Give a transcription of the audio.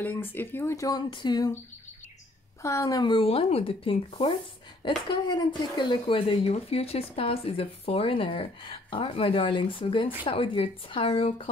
If you were drawn to pile number one with the pink quartz, let's go ahead and take a look whether your future spouse is a foreigner. All right, my darlings, so we're going to start with your tarot.